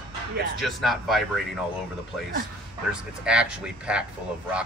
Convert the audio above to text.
Yeah. It's just not vibrating all over the place. It's actually packed full of rock.